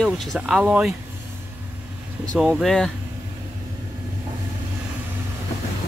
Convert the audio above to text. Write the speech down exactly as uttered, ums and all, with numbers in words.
Which is alloy, so it's all there.